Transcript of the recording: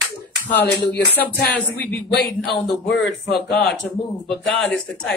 Hallelujah. Sometimes we be waiting on the word for God to move, but God is the type.